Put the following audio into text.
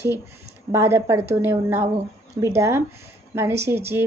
బాధపడుతూనే ఉన్నావు. బిడ్డ, మనిషి.